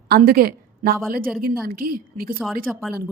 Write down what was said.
అందుకే నా వల్ల జరిగిన దానికి నీకు సారీ చెప్పాలనుకుంటున్నాను.